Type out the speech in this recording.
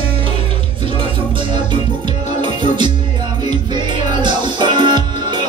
Ces gens-là sont prêts à tout pour plaire à leur faux Dieu et arriver à leur fin.